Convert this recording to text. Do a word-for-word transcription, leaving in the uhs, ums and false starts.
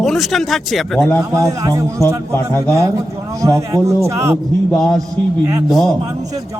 অনুষ্ঠান থাকছে আপনাদের? বলাকা সংসদ পাঠাগার সকল অধিবাসী বৃন্দ। মানুষের।